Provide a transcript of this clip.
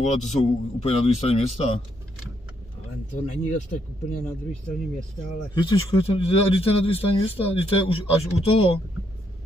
Vole, to jsou úplně na druhé straně města. Ale to není zase tak úplně na druhé straně města, ale... Víte, to je na druhé straně města, to je už až u toho.